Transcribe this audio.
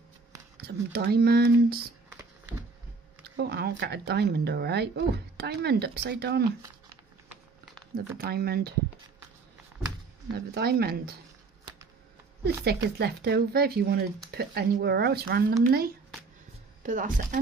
Some diamonds. Oh, I'll get a diamond, alright. Oh, diamond upside down. Another diamond. Another diamond. The sticker's left over if you want to put anywhere else randomly. But that's it.